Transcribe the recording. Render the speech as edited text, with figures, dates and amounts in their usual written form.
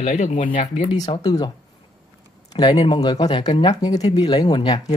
Lấy được nguồn nhạc DSD 64 rồi. Đấy, nên mọi người có thể cân nhắc những cái thiết bị lấy nguồn nhạc như.